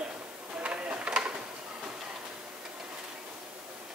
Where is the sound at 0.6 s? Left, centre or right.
Right.